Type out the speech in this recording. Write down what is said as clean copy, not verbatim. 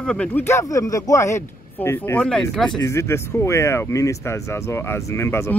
Government, we gave them the go-ahead for online classes. Is it the school where ministers as well as members of